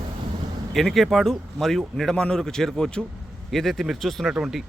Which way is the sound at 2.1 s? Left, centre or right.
Centre.